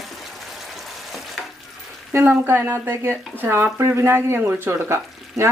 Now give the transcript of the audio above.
ഇനി നമുക്ക് അതിനകത്തേക്ക് ആപ്പിൾ വിനാഗിരി അങ്ങ് ഒഴിച്ചു കൊടുക്കാം. ഞാൻ